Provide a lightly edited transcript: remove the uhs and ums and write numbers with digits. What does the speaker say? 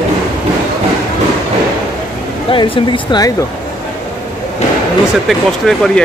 ନା, ଏଠି ସେମିତି କିଛି ନାହିଁ ତ। ମୁଁ ସେତେ କଷ୍ଟରେ କରି।